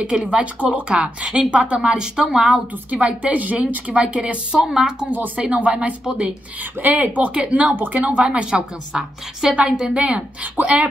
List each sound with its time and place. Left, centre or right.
0.0 s speech: right
1.8 s a woman's voice: right
2.9 s speech: right
4.6 s a woman's voice: centre
5.1 s speech: right
5.4 s a woman's voice: right
6.8 s speech: right
8.2 s a woman's voice: right
9.9 s a woman's voice: right